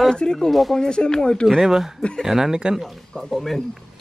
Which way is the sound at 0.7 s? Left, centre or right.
Centre.